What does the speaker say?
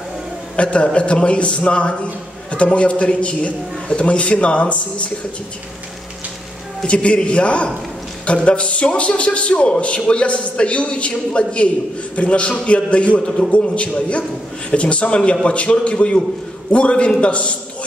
Это мои знания, это мой авторитет, это мои финансы, если хотите. И теперь я, когда все, все, все, все, с чего я состою и чем владею, приношу и отдаю это другому человеку, этим самым я подчеркиваю уровень достоинства.